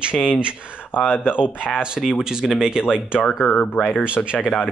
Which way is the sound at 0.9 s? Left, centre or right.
Left.